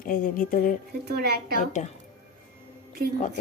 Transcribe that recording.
এই যে ভিতরে ভিতরে একটা এটা কত।